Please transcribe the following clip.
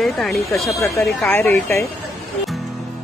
आणि कशा प्रकारे काय रेट आहे.